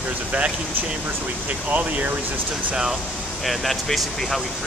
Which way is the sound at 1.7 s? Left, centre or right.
Right.